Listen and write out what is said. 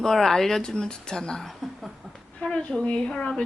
걸 알려주면 좋잖아. 하루 종일 혈압을.